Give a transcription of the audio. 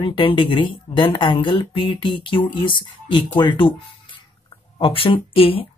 10 degree, then angle PTQ is equal to option A.